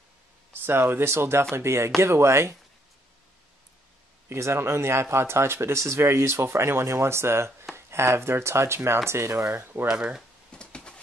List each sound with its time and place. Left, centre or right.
0.5 s speech: right
4.3 s speech: right
9.6 s speech: right
9.8 s speech: centre
10.5 s a sound: centre